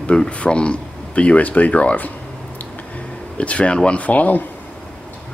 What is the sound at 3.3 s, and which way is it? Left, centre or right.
Speech, left.